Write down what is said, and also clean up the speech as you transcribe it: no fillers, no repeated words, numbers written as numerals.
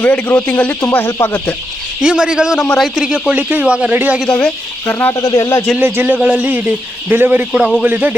Wait ಗ್ರೋತಿಂಗಲ್ಲಿ ತುಂಬ help ಆಗುತ್ತೆ. ಈ ಮರಿಗಳು ನಮ್ಮ ರೈತರಿಗೆ ಕೊಡಲಿಕ್ಕೆ ಇವಾಗ ರೆಡಿ ಆಗಿದ್ದಾವೆ. ಕರ್ನಾಟಕದ ಎಲ್ಲ ಜಿಲ್ಲೆಗಳಲ್ಲಿ ಡೆಲಿವರಿ ಕೂಡ ಹೋಗಲಿದೆ.